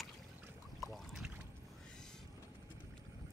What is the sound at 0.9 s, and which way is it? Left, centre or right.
Boat, centre.